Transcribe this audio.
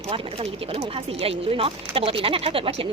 เพราะว่ามันก็จะมีเกี่ยวกับเรื่องของภาษีอะไรอย่างนี้ด้วยเนาะแต่ปกติแล้วเนี่ยถ้าเกิดว่าเขียน